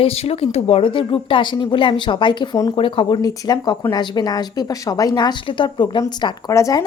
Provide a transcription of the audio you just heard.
এসেছিলো, কিন্তু বড়দের গ্রুপটা আসেনি বলে আমি সবাইকে ফোন করে খবর নিচ্ছিলাম কখন আসবে না আসবে। এবার সবাই না আসলে তো আর প্রোগ্রাম স্টার্ট করা যায় না।